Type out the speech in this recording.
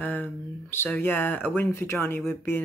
So yeah, a win for Johnny would be an